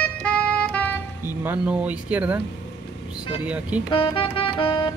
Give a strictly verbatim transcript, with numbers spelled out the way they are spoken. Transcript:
Y mano izquierda sería aquí.